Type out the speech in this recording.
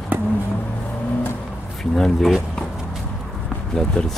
Final de la tercera.